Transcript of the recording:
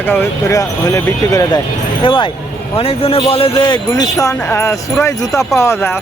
টাকা করে হলে বিক্রি করে দেয়। এ ভাই, অনেকজনে বলে যে গুলিস্তান চুরাই জুতা পাওয়া যায়।